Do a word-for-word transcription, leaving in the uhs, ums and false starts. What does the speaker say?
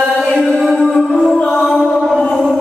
إلا الله.